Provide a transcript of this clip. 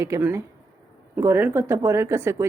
কেমনে? ঘরের কথা পরের কাছে কই।